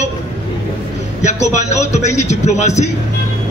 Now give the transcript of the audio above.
Ya kobanda oyo tobengi diplomatie.